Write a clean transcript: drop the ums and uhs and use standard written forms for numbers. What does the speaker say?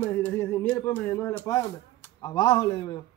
Me decía así, mire, pues, me dice, no se le apaga, hombre. Abajo, le digo yo.